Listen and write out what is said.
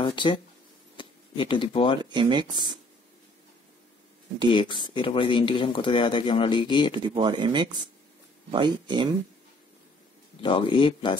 হচ্ছে a to the power m x dx। এর উপরে যদি ইন্টিগ্রেশন করতে দেওয়া থাকে, আমরা লিখি a to the power m x by m log a plus।